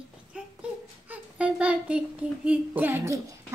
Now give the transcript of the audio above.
Happy birthday to you, Daddy.